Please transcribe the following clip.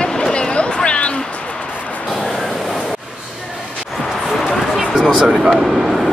Hello. From. There's no 75.